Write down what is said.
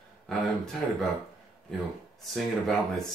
I'm tired about, singing about my